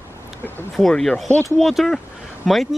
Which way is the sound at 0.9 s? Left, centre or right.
Centre.